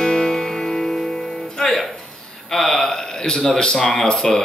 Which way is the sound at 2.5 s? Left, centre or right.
Centre.